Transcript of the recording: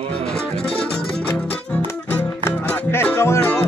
A las 3,